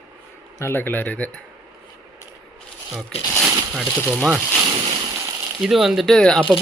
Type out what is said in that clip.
நல்ல கலர் இது. ஓகே, அடுத்து போமா. இது வந்துட்டு அப்பப்போ.